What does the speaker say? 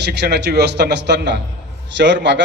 शिक्षणाची व्यवस्था नसताना शहर मागास.